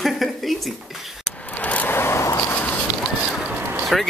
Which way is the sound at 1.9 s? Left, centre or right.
Left.